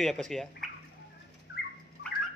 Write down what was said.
Ya bosku ya.